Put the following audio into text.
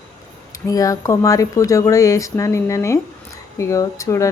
ఇక కుమారి పూజ కూడా చేసిన నిన్ననే. ఇక చూడండి.